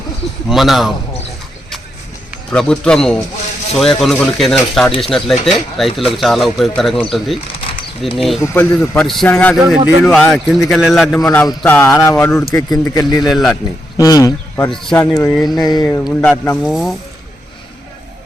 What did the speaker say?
మన ప్రభుత్వము సోయా కొనుగోలు కేంద్రం స్టార్ట్ చేసినట్లయితే రైతులకు చాలా ఉపయోగకరంగా ఉంటుంది. దీన్ని కుప్పలు తీసి పరిశాన్ కాదు, నీళ్ళు కిందికి వెళ్ళాటిని. మన ఉత్త ఆన వడుడికి కిందికి నీళ్ళు వెళ్ళాటిని. పరిశాన్ని ఎన్ని ఉండాటినాము.